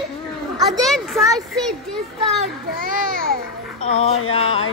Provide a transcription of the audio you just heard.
I didn't try to see this down there. Oh yeah, I